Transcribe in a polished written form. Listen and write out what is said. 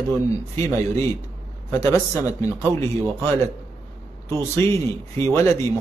فيما يريد. فتبسمت من قوله وقالت: توصيني في ولدي.